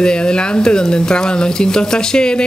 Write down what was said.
De adelante, donde entraban los distintos talleres.